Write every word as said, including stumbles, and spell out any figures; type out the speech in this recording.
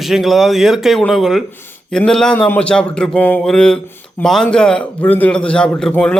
விஷயங்கள், அதாவது இயற்கை உணவுகள் என்னெல்லாம் நாம் சாப்பிட்ருப்போம். ஒரு மாங்காய் விழுந்து கிடந்து சாப்பிட்ருப்போம். இல்லைன்னா.